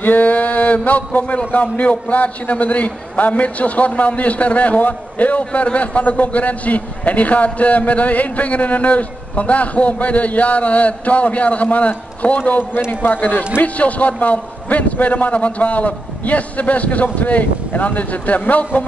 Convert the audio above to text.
Melko Middelkamp nu op plaatsje nummer 3. Maar Mitchell Schotman die is ver weg hoor. Heel ver weg van de concurrentie. En die gaat met een één vinger in de neus vandaag gewoon bij de 12-jarige mannen gewoon de overwinning pakken. Dus Mitchell Schotman wint bij de mannen van 12. Jesse Beskes op 2. En dan is het Melko.